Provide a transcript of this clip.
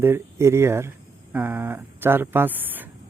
এরিয়ার 4-5।